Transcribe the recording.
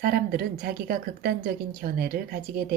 사람들은 자기가 극단적인 견해를 가지게 돼.